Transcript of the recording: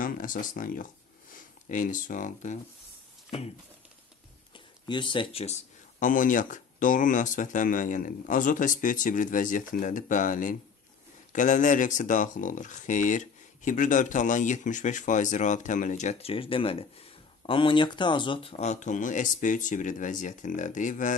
Əsasla yox. Eyni sualdır. 108. Amonyak. Doğru münasibətləri müəyyən edin. Azot sp3 hibrid vəziyyətindədir. Bəli. Qələvlər reaksiya daxil olur. Xeyr. Hibrid orbitalların 75% rabitə əmələ gətirir. Deməli, amonyakda azot atomu sp3 hibrid vəziyyətindədir və